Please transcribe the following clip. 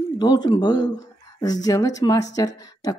Должен был сделать мастер.